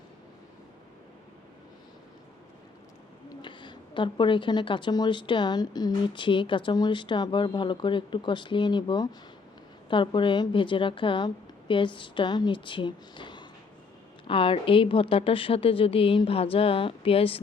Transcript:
তারপরে এখানে কাঁচামরিচটা নিচ্ছি। কাঁচামরিচটা আবার ভালো করে একটু কষলিয়ে নিব। তারপরে ভেজে রাখা পেঁয়াজটা নিচ্ছি। আর এই ভর্তাটার সাথে যদি ভাজা পেঁয়াজ